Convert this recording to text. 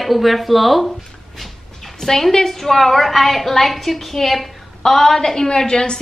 Overflow. So in this drawer I like to keep all the emergency